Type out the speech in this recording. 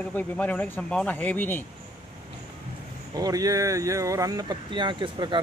कोई बीमारी होने की संभावना है भी नहीं। और ये और अन्य पत्तियां किस प्रकार?